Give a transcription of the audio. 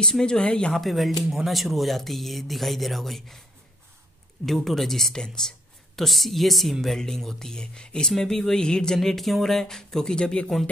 इसमें जो है यहाँ पे वेल्डिंग होना शुरू हो जाती है, ये दिखाई दे रहा होगा due to resistance. तो ये सीम वेल्डिंग होती है। इसमें भी वही हीट जनरेट क्यों हो रहा है, क्योंकि जब ये कॉन्टैक्ट।